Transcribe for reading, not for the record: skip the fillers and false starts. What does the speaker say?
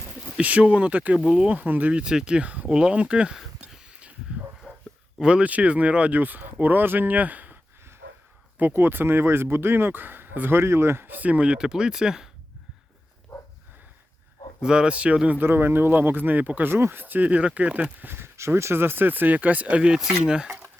І що воно таке було? Вон дивіться, які уламки. Величезний радіус ураження. Покоцаний весь будинок. Згоріли всі мої теплиці. Зараз ще один здоровенний уламок з неї покажу, з цієї ракети. Швидше за все, це якась авіаційна.